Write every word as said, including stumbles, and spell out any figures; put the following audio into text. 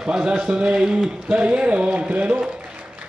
Pa zašto ne i karijere u ovom trenu.